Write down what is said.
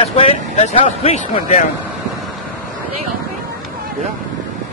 That's how Greece went down. Are they open? Yeah.